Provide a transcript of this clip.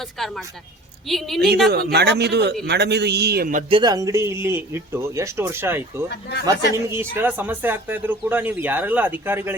ನಮಸ್ಕಾರ ಮಾಡ್ತಾರೆ. ಈಗ ನಿನ್ನಿಂದ ಇದು ಮೇಡಮ್, ಇದು ಈ ಮದ್ಯದ ಅಂಗಡಿ ಇಲ್ಲಿ ಇಟ್ಟು ಎಷ್ಟು ವರ್ಷ ಆಯ್ತು? ಮತ್ತೆ ನಿಮ್ಗೆ ಇಷ್ಟೆಲ್ಲ ಸಮಸ್ಯೆ ಆಗ್ತಾ ಇದ್ರು ಕೂಡ ನೀವು ಯಾರೆಲ್ಲ ಅಧಿಕಾರಿಗಳಿಗೆ